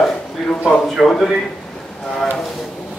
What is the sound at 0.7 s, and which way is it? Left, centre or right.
Speech, centre.